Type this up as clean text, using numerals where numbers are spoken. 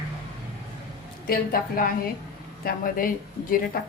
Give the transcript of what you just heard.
तेल तापलं आहे, त्यामध्ये जिरे टाक.